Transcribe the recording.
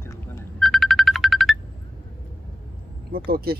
Mo to ke.